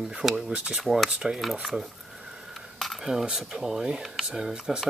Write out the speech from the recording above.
Before it was just wired straight in off the power supply, so that's